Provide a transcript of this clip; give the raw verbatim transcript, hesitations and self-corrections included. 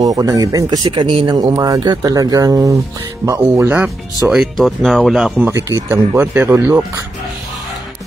Ako ng event kasi kaninang umaga talagang maulap. So I thought na wala akong makikitang buwan, pero look.